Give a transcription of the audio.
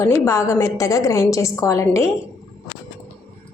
బాగా మెత్తగా గ్రైండ్ చేసుకోవాలండి.